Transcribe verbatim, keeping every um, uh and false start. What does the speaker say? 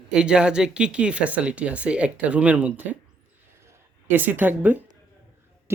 এই জাহাজে কি কি ফ্যাসিলিটি আছে একটা রুমের মধ্যে? এসি থাকবে।